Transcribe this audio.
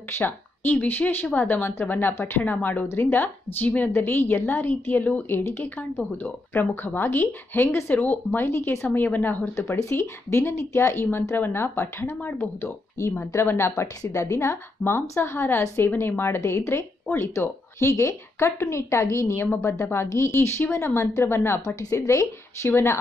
ಕ್ಷ. ಈ ವಿಶೇಷವಾದ ಮಂತ್ರವನ್ನ ಪಠಣ ಮಾಡೋದ್ರಿಂದ ಜೀವನದಲ್ಲಿ ಎಲ್ಲಾ ರೀತಿಯಲ್ಲೂ ಏಳಿಗೆ ಕಾಣಬಹುದು. ಪ್ರಮುಖವಾಗಿ ಹೆಂಗಸರು ಮೈಲಿಗೆ ಸಮಯವನ್ನ ಹೊರತುಪಡಿಸಿ ದಿನನಿತ್ಯ ಈ ಮಂತ್ರವನ್ನ ಪಠಣ ಮಾಡಬಹುದು. ಈ ಮಂತ್ರವನ್ನ ಪಠಿಸಿದ ದಿನ ಮಾಂಸಾಹಾರ ಸೇವನೆ ಮಾಡದೇ ಇದ್ರೆ ಒಳಿತು. ಹೀಗೆ ಕಟ್ಟುನಿಟ್ಟಾಗಿ ನಿಯಮಬದ್ಧವಾಗಿ ಈ ಶಿವನ ಮಂತ್ರವನ್ನ ಪಠಿಸಿದ್ರೆ ಶಿವನ